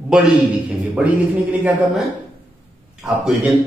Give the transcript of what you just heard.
बड़ी लिखेंगे। बड़ी लिखने के लिए क्या करना है आपको, अगेन।